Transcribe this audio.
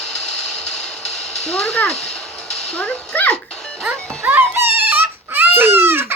Korkak. Korkak.